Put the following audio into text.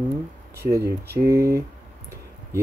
칠해질지.